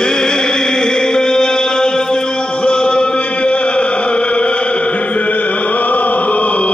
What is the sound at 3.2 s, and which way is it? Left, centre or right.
Chant, left.